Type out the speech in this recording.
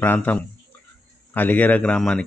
ప్రాంతం అలిగేర గ్రామానికి.